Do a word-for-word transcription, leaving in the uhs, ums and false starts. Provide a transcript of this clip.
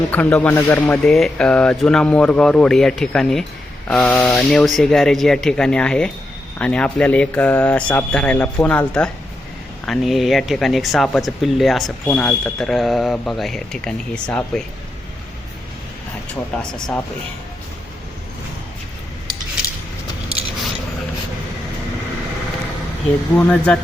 खंडोबानगरमध्ये अ, जुना मोरगाव रोड या ठिकाणी अ, नेवसे गॅरेज या ठिकाणी आहे. आणि आपल्याला एक अ, साप धरायला फोन आलता आणि या ठिकाणी एक सापाचं पिल्लू आहे असं फोन आलता. तर अ, बघा, ह्या ठिकाणी हे साप आहे, हा छोटा असा साप आहे. हे गुण जात.